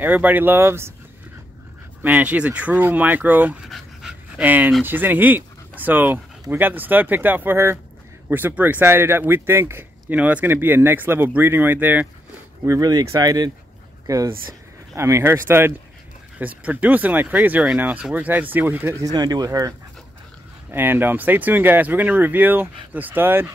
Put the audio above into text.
Everybody loves. Man, she's a true micro and she's in heat. So we got the stud picked out for her. We're super excited. We think, you know, that's going to be a next level breeding right there. We're really excited because, I mean, her stud is producing like crazy right now. So we're excited to see what he's going to do with her. And stay tuned, guys. We're going to reveal the stud.